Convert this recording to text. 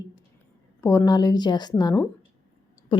పూర్ణాలు ఇవి చేస్తున్నాను.